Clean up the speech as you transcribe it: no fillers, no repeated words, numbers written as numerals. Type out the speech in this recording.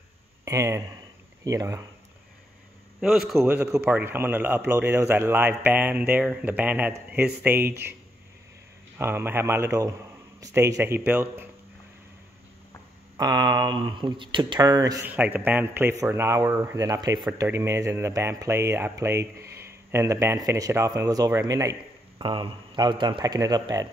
And, you know, it was cool. It was a cool party. I'm going to upload it. There was a live band there. The band had his stage. I had my little stage that he built. We took turns. Like the band played for an hour, then I played for 30 minutes, and then the band played, I played, and the band finished it off, and it was over at midnight. I was done packing it up at